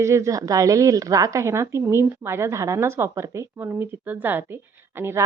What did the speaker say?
जे जाळलेली राख आहे ना, ती मी माझ्या झाडांनाच वापरते, म्हणून मी तिथंच जाळते. आणि राख.